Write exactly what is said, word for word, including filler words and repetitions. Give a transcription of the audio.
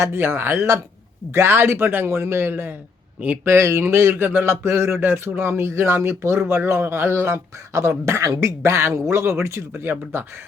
எல்லாம் காலி பண்ணிட்டாங்க, ஒன்றுமே இல்லை. இப்போ இனிமேல் இருக்கிறதெல்லாம் பேரிடர், சுனாமி கினாமி, பெருவெள்ளம் எல்லாம். அப்புறம் bang, big bang, உலகம் வெடிச்சது பற்றி அப்படி தான்.